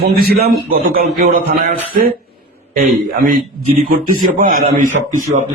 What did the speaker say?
Phone দিছিলাম, গতকালকে ওরা থানায় আসছে। এই আমি জিডি করতেছি আপা, আর আমি সবকিছু আপনি।